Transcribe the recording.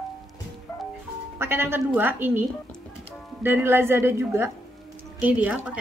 Paket yang kedua ini dari Lazada juga. Ini dia paket.